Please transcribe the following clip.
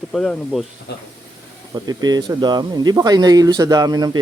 Ito pala, ano boss? Pati pyesa, dami. Hindi ba kayo nahilo sa dami ng pyesa?